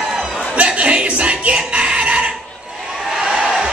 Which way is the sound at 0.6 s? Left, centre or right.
Right.